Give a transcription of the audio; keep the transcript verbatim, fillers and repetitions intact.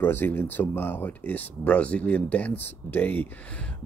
Brazilian Zumba, heute ist Brazilian Dance Day.